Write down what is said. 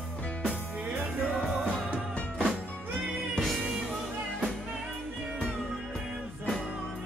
You know, the evil that man do lives on.